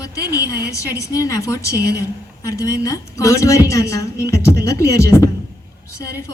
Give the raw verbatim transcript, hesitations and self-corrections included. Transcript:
పోతే నీ హైయర్ స్టడీస్ని నేను అఫోర్డ్ చేయలేను, అర్థమైందా? Don't worry నాన్న, నేను ఖచ్చితంగా క్లియర్ చేస్తాను. సరే.